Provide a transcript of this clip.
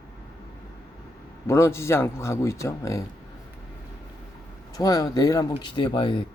무너지지 않고 가고 있죠. 예. 좋아요. 내일 한번 기대해 봐야.